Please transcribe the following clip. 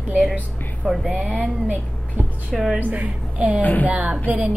Letters for them, make pictures, and Berenice.